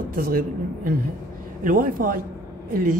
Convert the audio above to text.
تصغير انها الواي فاي اللي.